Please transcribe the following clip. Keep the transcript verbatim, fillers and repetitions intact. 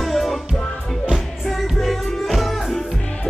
Say real good.